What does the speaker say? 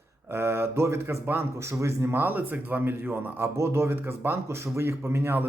Довідка з банку, що ви знімали цих 2 мільйона, або довідка з банку, що ви їх поміняли.